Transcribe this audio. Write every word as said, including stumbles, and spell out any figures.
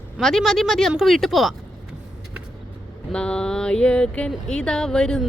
മതി മതി മതി, നമുക്ക് വീട്ടിൽ പോവാം. നായകൻ ഇതാ വരുന്നു.